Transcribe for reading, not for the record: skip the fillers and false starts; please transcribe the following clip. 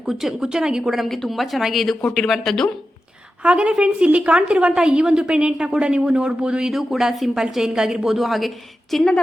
ಕುಚ್ಚನಾಗಿ ಕೂಡ ನಮಗೆ ತುಂಬ ಚೆನ್ನಾಗಿ ಇದು ಕೊಟ್ಟಿರುವಂಥದ್ದು. ಹಾಗೆಯೇ ಫ್ರೆಂಡ್ಸ್, ಇಲ್ಲಿ ಕಾಣ್ತಿರುವಂತಹ ಈ ಒಂದು ಪೆಂಡೆಂಟ್ನ ಕೂಡ ನೀವು ನೋಡ್ಬೋದು. ಇದು ಕೂಡ ಸಿಂಪಲ್ ಚೈನ್ಗಾಗಿರ್ಬೋದು, ಹಾಗೆ ಚಿನ್ನದ.